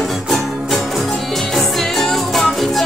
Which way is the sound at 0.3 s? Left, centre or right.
Centre.